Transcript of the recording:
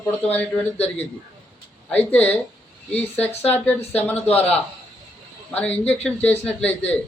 పుడతాం అనేటువంటిది జరిగింది. అయితే ఈ sex sorted semen ద్వారా మనం ఇంజెక్షన్ చేసినట్లయితే.